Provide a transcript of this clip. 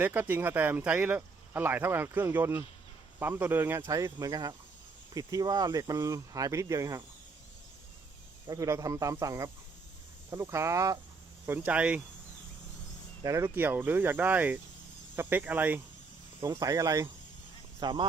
ล็กก็จริงครับแต่มันใช้อะไหล่เท่ากันเครื่องยนต์ ปั๊มตัวเดินเงี้ยใช้เหมือนกันครับ ผิดที่ว่าเหล็กมันหายไปนิดเดียวเองครับ ก็คือเราทำตามสั่งครับ ถ้าลูกค้าสนใจ อยากได้รถเกี่ยวหรืออยากได้สเปคอะไร สงสัยอะไร สามารถ